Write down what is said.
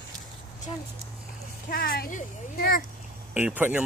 Okay. Here. Are you putting your